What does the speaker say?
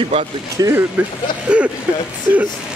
About to kill me.